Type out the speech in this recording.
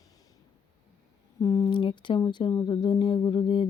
1 চামচের মতো ধনিয়া গুঁড়ো দিয়ে।